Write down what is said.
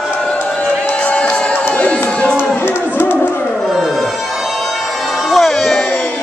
Ladies and gentlemen, here is your winner, Wayne.